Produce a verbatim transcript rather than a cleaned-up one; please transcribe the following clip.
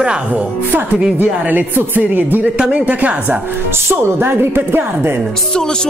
Bravo! Fatevi inviare le zozzerie direttamente a casa, solo da AgriPet Garden! Solo su